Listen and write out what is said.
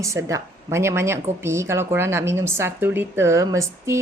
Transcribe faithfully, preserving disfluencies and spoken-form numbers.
Sedap. Banyak-banyak kopi, kalau korang nak minum satu liter, mesti.